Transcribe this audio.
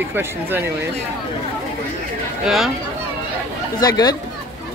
Questions anyways. Yeah? Is that good?